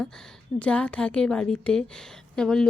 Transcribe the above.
যা থাকে বাড়িতে, যেমন।